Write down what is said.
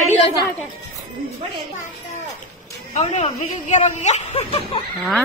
हाँ।